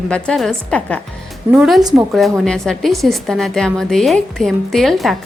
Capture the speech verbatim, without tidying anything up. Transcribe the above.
लिंबाचा रस टाका. नूडल्स मोकळ्या होण्यासाठी शिजताना त्यामध्ये एक थेंब तेल टाका.